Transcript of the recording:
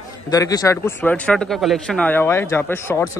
इधर की साइड कुछ स्वेट शर्ट का कलेक्शन आया हुआ है, जहाँ पे शॉर्ट्स।